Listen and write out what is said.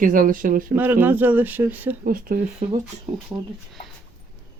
Залишилось Маринад залишився. Ось той уходить.